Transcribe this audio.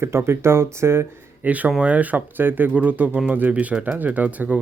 টপিকটা হচ্ছে এই সময়ে সবচাইতে গুরুত্বপূর্ণ যে বিষয়টা, সেটা হচ্ছে।